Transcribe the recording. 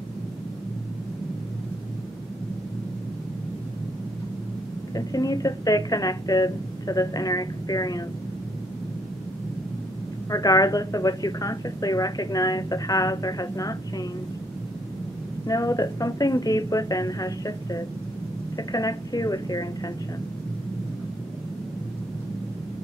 Continue to stay connected to this inner experience. Regardless of what you consciously recognize that has or has not changed, know that something deep within has shifted to connect you with your intention.